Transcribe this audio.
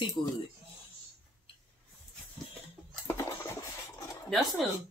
Good. That smells.